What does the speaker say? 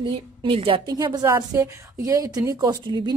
मिल जाती हैं बाज़ार से, ये इतनी कॉस्टली भी।